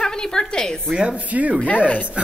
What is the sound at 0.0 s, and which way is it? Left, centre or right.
Speech, centre.